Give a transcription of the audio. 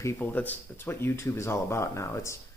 People, that's what YouTube is all about now. It's